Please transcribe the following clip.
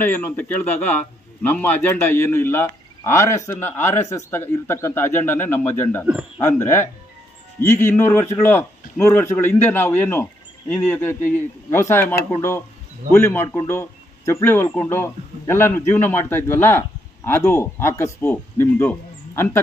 ಏನು ಅಂತ ಕೇಳಿದಾಗ ನಮ್ಮ ಅಜೆಂಡಾ ಏನೂ ಇಲ್ಲ, RSS ಇರ್ತಕ್ಕಂಥ ಅಜೆಂಡಾನೇ ನಮ್ಮ ಅಜೆಂಡಾ. ಅಂದರೆ ಈಗ 200 ವರ್ಷಗಳು 100 ವರ್ಷಗಳ ಹಿಂದೆ ನಾವು ಏನು ವ್ಯವಸಾಯ ಮಾಡಿಕೊಂಡು, ಕೂಲಿ ಮಾಡಿಕೊಂಡು, ಚಪ್ಪಲಿ ಹೊಲ್ಕೊಂಡು ಎಲ್ಲನೂ ಜೀವನ ಮಾಡ್ತಾ ಇದ್ವಲ್ಲ, ಅದು ಆ ಕಸ್ಬು ನಿಮ್ಮದು ಅಂತ.